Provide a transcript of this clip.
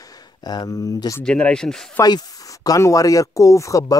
Dis 'n Generation 5 Gun Warrior kolf gebou.